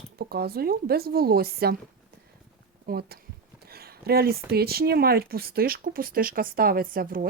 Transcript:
Показую без волосся. От. Реалістичні, мають пустишку, пустишка ставиться в рот.